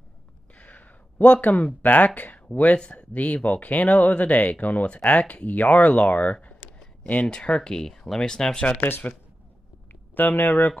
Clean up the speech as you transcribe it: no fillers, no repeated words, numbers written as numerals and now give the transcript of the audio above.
Welcome back with the volcano of the day, going with Akyarlar in Turkey. Let me snapshot this for thumbnail real